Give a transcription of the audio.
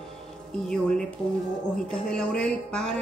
Y yo le pongo hojitas de laurel para